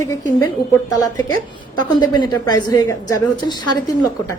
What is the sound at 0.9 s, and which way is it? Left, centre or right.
A woman's voice, centre.